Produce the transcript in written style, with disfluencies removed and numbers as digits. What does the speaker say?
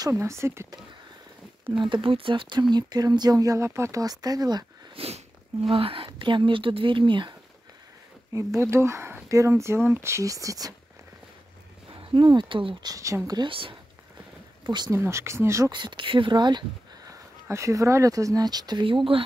Что насыпет? Надо будет завтра мне первым делом, я лопату оставила прямо между дверьми. И буду первым делом чистить. Ну, это лучше, чем грязь. Пусть немножко снежок, все-таки февраль. А февраль это значит вьюга.